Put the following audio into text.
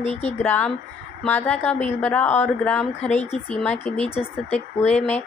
दी कि ग्राम माता का बीलबरा और ग्राम खरई की सीमा के बीच स्थित एक कुएं में।